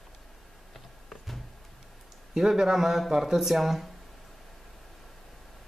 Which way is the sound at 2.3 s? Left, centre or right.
Centre.